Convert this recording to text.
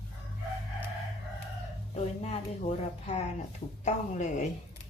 โรยหน้าด้วยโหระพาน่ะถูกต้องเลย